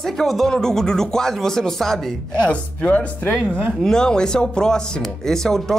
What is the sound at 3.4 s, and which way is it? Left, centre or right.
Speech, right.